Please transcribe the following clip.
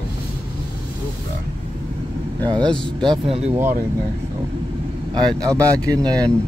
Yeah, there's definitely water in there. So, all right, I'll back in there and